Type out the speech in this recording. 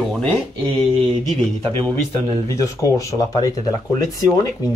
E di vendita. Abbiamo visto nel video scorso la parete della collezione, quindi.